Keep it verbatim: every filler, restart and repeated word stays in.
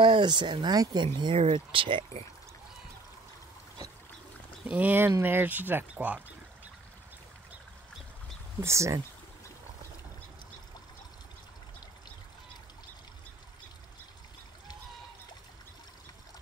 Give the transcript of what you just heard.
And I can hear a chick. And there's the duck walk. Listen.